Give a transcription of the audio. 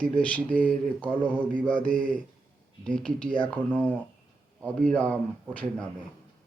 প্রতিবেশীদের কলহ বিবাদে ঢেঁকিটি এখনও অবিরাম ওঠে নামে।